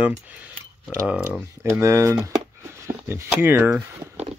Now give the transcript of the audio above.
And then in here,